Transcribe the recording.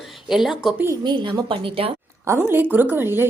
எல்லா கொப்பையுமே இல்லாம பண்ணிட்டா. அவங்களே குறுக்கு வழியில.